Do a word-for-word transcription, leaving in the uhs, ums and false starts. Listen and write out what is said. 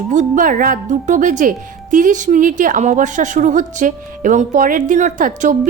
বুধবার রাত দুটো বেজে তিরিশ মিনিটে অমাবস্যা শুরু হচ্ছে এবং পরের দিন অর্থাৎ চব্বিশ।